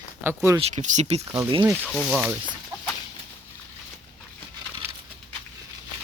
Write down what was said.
А курочки всі під калиною сховались.